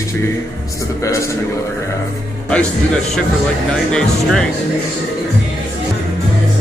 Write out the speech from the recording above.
It's the best time you'll ever have. I used to do that shit for like 9 days straight.